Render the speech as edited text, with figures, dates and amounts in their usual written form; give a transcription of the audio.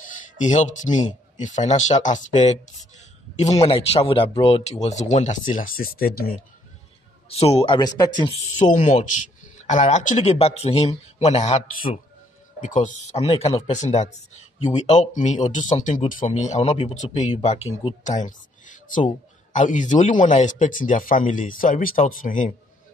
He helped me in financial aspects. Even when I traveled abroad, he was the one that still assisted me. So I respect him so much. And I actually gave back to him when I had to, because I'm not the kind of person that you will help me or do something good for me, I will not be able to pay you back in good times. So he's the only one I expect in their family. So I reached out to him.